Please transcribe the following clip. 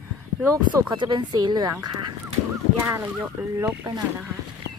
ลูกสุกเขาจะเป็นสีเหลืองค่ะหญ้าเราเยอะลกไปหน่อยนะคะ